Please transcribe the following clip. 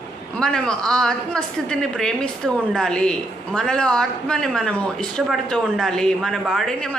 మనము ఆ ఆత్మస్థితిని ప్రేమిస్తూ ఉండాలి. మనలో ఆత్మని మనము ఇష్టపడుతూ ఉండాలి. మన బాడీని.